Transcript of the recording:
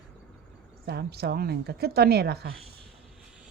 3 2 1ก็คือตัวนี้ล่ะค่ะ